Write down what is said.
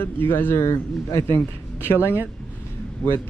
You guys are, I think, killing it with